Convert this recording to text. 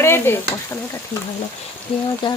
কষানোটা ঠিক হয় না। পেঁয়াজ আর।